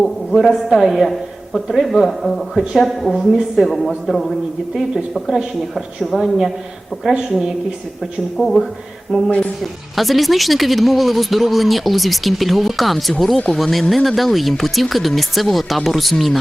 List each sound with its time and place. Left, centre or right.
0.0 s speech: centre
8.4 s speech: centre